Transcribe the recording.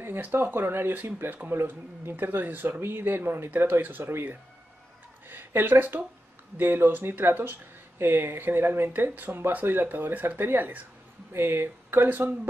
En estados coronarios simples, como los nitratos de isosorbide, el mononitrato de isosorbide. El resto de los nitratos generalmente son vasodilatadores arteriales. ¿Cuáles son?